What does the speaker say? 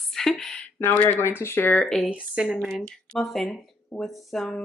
Now we are going to share a cinnamon muffin with some